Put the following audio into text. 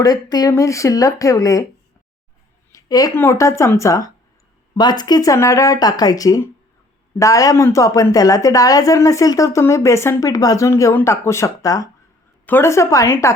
थोडे तीळ मी शिल्लक ठेवले. एक मोठा चमचा भाजकी चणाडाळ टाकायची. डाळ्या म्हणतो आपण त्याला. ते डाळ्या जर नसेल तर तुम्ही बेसन पीठ भाजून घेऊन टाकू शकता. थोडंसं पाणी टाक.